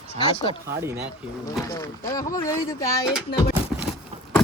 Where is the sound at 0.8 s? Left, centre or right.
Centre.